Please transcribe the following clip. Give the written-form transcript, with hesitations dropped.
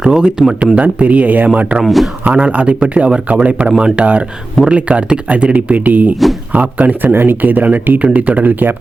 ரோஹித் மட்டும்தான் பெரிய ஏமாற்றம். ஆனால் அதை பற்றி அவர் கவலைப்பட மாட்டார். முரளி கார்த்திக் அதிரடி பேட்டி. ஆப்கானிஸ்தான் அணிக்கு எதிரான T20 தொடரில் கேப்டன்.